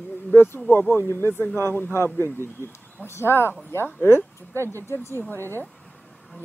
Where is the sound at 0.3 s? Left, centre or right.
Left.